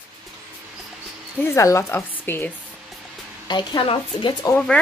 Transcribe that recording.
This is a lot of space. I cannot get over.